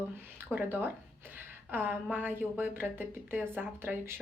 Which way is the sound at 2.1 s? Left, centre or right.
Right.